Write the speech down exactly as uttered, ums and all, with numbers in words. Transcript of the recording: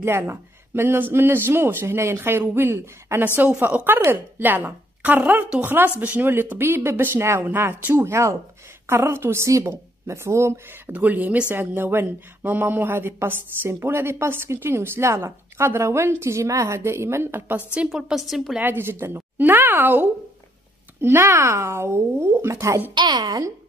لا لا، ما نجموش هنايا نخيروا will، أنا سوف أقرر. لا لا، قررت وخلاص باش نولي طبيب، باش نعاون، ها to help، قررت و c'est bon، مفهوم؟ تقول لي miss عندنا when، normalement هذه past simple، هذه past continuous. لا لا، قادرة when تيجي معاها دائما ال past simple، past simple عادي جدا. Now، now معناتها الآن.